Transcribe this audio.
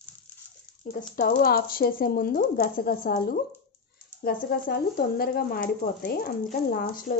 ఇంకా stove off చేసే ముందు గసగసాలు తొందరగా మాడిపోతాయి, అందుకని లాస్ట్లో.